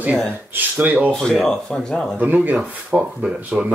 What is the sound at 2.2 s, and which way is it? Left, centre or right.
Speech, right.